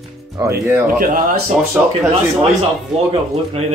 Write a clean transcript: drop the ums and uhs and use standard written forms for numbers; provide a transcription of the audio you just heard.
Oh yeah, look at that. That's a fucking, that's a vlog of look right.